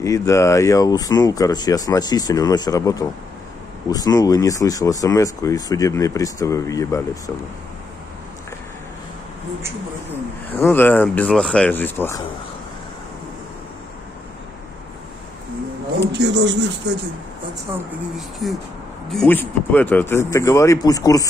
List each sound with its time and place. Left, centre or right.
0.0 s speech: centre
10.0 s speech: centre
16.1 s speech: right
18.4 s speech: centre